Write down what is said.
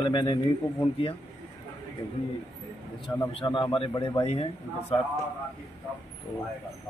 मैंने इन्हीं को फ़ोन किया क्योंकि निशाना बशाना हमारे बड़े भाई हैं, उनके साथ तो।